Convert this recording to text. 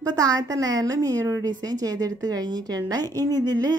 അപ്പോൾ താഴത്തെ ലെയറിലും ഈ ഒരു ഡിസൈൻ ചെയ്തെടുത്ത് കഴിഞ്ഞിട്ടുണ്ട്. ഇനി ഇതിൽ